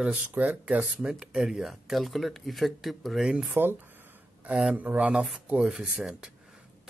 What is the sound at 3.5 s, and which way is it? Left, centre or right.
Speech, right.